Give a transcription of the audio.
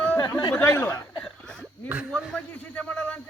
ನಮ್ಗೆ ಮದುವೆ ಆಗಿಲ್ವಾ? ನೀವು ಒಂದ್ ಬಗ್ಗೆ ಸೀತೆ ಮಾಡಲ್ಲ ಅಂತ.